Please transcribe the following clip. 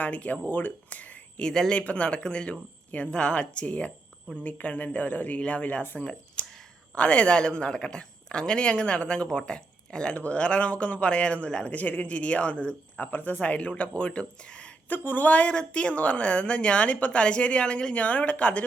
കാണിക്കുക ബോർഡ്. ഇതല്ലേ ഇപ്പം നടക്കുന്നില്ലോ. എന്താ ചെയ്യുക, ഉണ്ണിക്കണ്ണന്റെ ഓരോ ലീലാവിലാസങ്ങൾ. അതേതായാലും നടക്കട്ടെ, അങ്ങനെ അങ്ങ് നടന്നങ്ങ് പോട്ടെ. അല്ലാണ്ട് വേറെ നമുക്കൊന്നും പറയാനൊന്നുമില്ല. എനിക്ക് ശരിക്കും ചിരിയാ വന്നത്. അപ്പുറത്തെ സൈഡിലൂടെ പോയിട്ട് ഇത് ഗുരുവായൂരെത്തി എന്ന് പറഞ്ഞത്. എന്നാൽ ഞാനിപ്പോൾ തലശ്ശേരി ആണെങ്കിൽ ഞാനിവിടെ കതിര്.